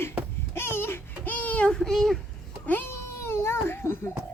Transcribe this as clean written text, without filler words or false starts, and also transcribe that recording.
Iyo, iyo, iyo.